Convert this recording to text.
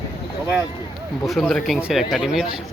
সবাই আসবে। বসুন্ধরা কিংসের একাডেমির।